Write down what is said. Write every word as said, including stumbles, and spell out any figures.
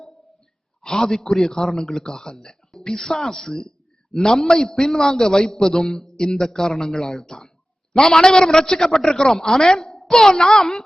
ஆவிக்குரிய காரணங்களுக்காக அல்ல. பிசாசு நம்மை பின்வாங்க வைப்பதும் இந்த காரணங்களால் தான். நாம் அனைவரும் ரட்சிக்கப்பட்டிருக்கிறோம். ஆமென். இப்போ நாம்.